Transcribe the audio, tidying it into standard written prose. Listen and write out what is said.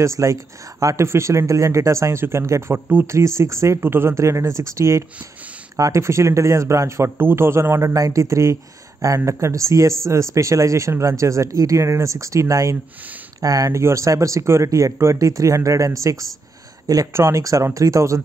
Like artificial intelligence data science you can get for 2368, 2368, artificial intelligence branch for 2193, and CS specialization branches at 1869, and your cyber security at 2306, electronics around 3000.